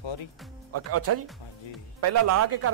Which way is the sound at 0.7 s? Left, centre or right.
Right.